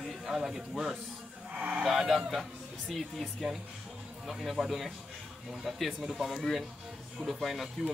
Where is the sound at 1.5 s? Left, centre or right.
Right.